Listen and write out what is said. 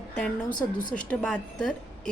976772.